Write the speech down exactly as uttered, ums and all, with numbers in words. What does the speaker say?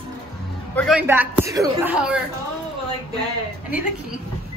We're going back to our... Oh, like dead. I need the key.